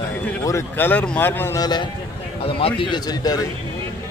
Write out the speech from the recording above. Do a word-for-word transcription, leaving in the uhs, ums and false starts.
ஒரு கலர் மாறினதுனால அதை மாற்றி வைக்க சொல்லிட்டாரு.